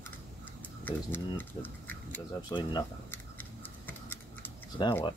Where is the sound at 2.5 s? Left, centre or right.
Centre.